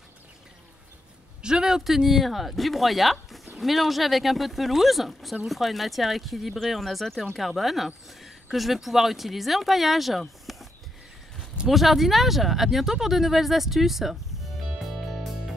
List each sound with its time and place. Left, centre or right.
1.4 s speech: centre
1.9 s speech: centre
14.8 s music: centre